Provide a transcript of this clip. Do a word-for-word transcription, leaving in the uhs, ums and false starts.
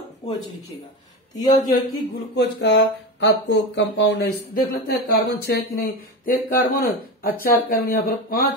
O H लिखिएगा। तो यह जो है कि ग्लूकोज का आपको कंपाउंड है। देख लेते हैं कार्बन छह है कि नहीं, तो एक कार्बन और चार कार्बन, यहाँ पर पांच।